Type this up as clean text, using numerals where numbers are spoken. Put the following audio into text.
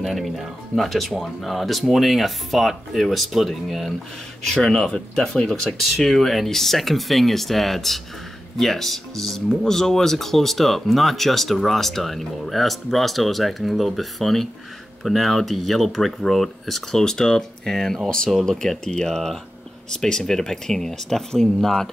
Enemy now, not just one. This morning I thought it was splitting, and sure enough, it definitely looks like two. And the second thing is that, yes, more Zoas are closed up, not just the Rasta anymore. Rasta was acting a little bit funny, but now the yellow brick road is closed up, and also look at the Space Invader Pectinia. It's definitely not